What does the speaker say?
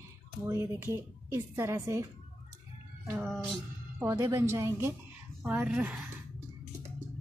वो ये देखिए इस तरह से पौधे बन जाएंगे। और।